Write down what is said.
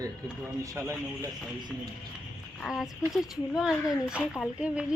কিন্তু আমি স্যালাইন ওগুলো সার্ভিসিং। আর আজকে হচ্ছে চুলও আঁচড়ায়নি, সে কালকে বেরিয়ে।